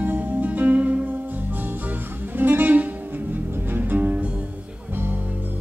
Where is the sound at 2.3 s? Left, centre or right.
Right.